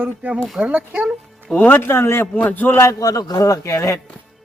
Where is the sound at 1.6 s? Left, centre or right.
Left.